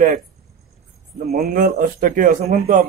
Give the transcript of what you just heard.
आहेत. मंगल अष्टके असं म्हणतो आपण.